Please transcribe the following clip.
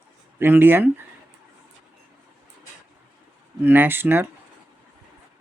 Indian National.